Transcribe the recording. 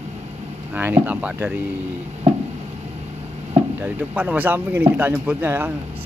Nah, ini tampak dari depan atau samping ini kita nyebutnya ya.